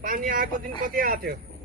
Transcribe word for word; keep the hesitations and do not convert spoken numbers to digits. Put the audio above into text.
पानी आएको दिन कति आएको थियो?